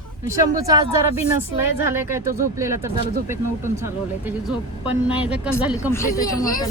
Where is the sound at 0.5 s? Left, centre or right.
Centre.